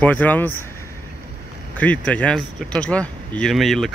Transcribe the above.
Kvartiramiz kreditda ekan, aziz yurtdoshlar, 20 yillik.